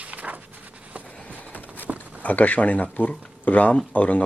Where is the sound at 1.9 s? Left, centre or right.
Right.